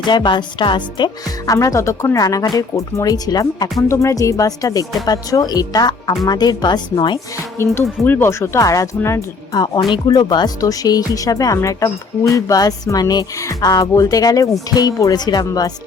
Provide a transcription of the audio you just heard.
যায় বাসটা আসতে। আমরা ততক্ষণ রানাঘাটের কোর্ট মোড়েই ছিলাম। এখন তোমরা যেই বাসটা দেখতে পাচ্ছ এটা আমাদের বাস নয়, কিন্তু ভুলবশত আরাধনার অনেকগুলো বাস, তো সেই হিসাবে আমরা একটা ভুল বাস মানে বলতে গেলে উঠেই পড়েছিলাম বাস।